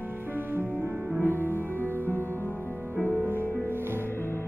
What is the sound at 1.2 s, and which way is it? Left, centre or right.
Music, left.